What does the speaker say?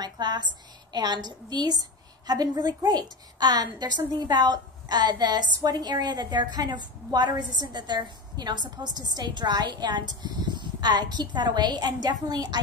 My class, and these have been really great. There's something about the sweating area that they're kind of water resistant, that they're, you know, supposed to stay dry and keep that away. And definitely I